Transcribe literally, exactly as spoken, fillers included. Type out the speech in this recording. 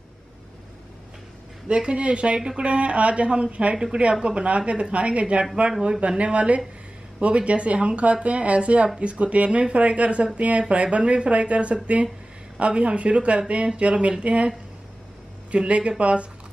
देखें जी, शाही टुकड़े हैं। आज हम शाही टुकड़े आपको बना के दिखाएंगे, झटपट वो भी बनने वाले, वो भी जैसे हम खाते हैं ऐसे आप इसको तेल में भी फ्राई कर सकते हैं, फ्राई पैन में भी फ्राई कर सकते हैं। अभी हम शुरू करते हैं, चलो मिलते हैं चूल्हे के पास।